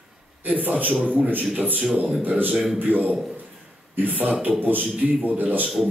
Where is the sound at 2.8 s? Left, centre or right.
Right.